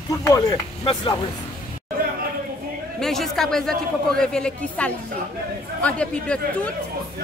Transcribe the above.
Tout vòlè. Mèsi laprès. Men jiskaprezan ki poko revele kisa l ye. An depi de tout.